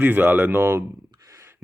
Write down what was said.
Ale no.